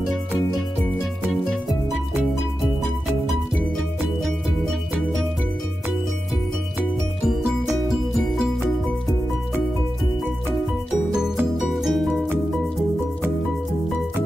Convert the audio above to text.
(no speech)